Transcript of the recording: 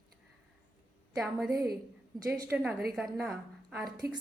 त्यामध्ये ज्येष्ठ नागरिकांना आर्थिक.